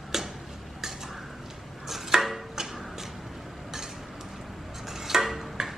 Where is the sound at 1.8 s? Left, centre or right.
Centre.